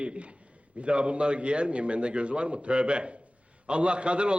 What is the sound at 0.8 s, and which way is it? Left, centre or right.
A man's voice, right.